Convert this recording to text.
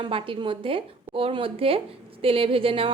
বাটির মধ্যে। ওর মধ্যে তেলে ভেজে নেওয়া।